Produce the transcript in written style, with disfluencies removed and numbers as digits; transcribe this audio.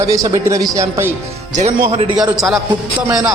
ప్రవేశపెట్టిన విషయాన్పై జగన్మోహన్ రెడ్డి గారు చాలా క్లుప్తమైన.